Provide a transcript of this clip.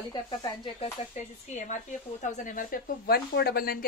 Type का fan check कर सकते हैं, जिसकी एमआरपी है 4000, एमआरपी आपको 1499 के।